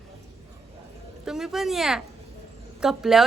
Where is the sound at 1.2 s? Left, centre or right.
Centre.